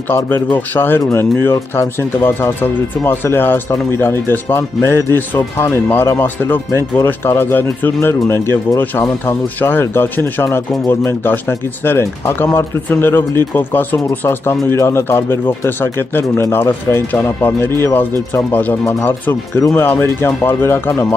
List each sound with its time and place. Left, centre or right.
0.1 s speech: left
18.9 s speech: left